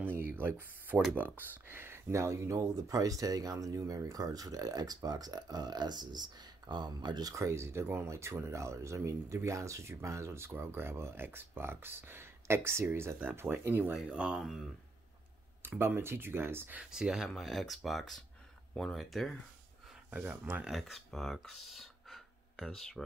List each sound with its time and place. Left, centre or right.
0.0 s speech: right
7.3 s speech: right
13.9 s speech: centre
15.8 s speech: right
16.9 s speech: centre
20.2 s speech: right
20.6 s speech: centre